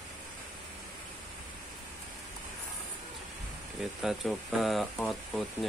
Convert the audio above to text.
Kita coba outputnya.